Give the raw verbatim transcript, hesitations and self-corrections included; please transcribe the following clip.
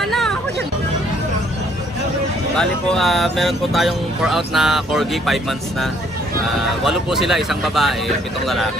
Bali po, ah, meron po tayong four out na corgi, five months na. Ah, walo po sila, isang babae, pitong lalaki.